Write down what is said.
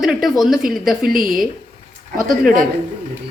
മൊത്തത്തിലിട്ട് ഒന്ന് ഫില്ല് ചെയ്യേ, മൊത്തത്തിലിടേ.